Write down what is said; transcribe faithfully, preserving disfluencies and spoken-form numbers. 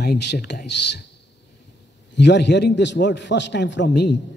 Mindset, guys. You are hearing this word first time from me.